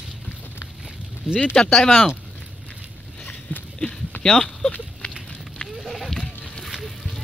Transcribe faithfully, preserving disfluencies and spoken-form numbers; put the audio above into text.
Giữ chặt tay vào. Khéo.